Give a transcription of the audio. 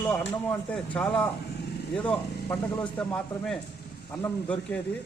అన్నము అంటే చాలా ఏదో పండుగలు వస్తే మాత్రమే అన్నం దొరికేది.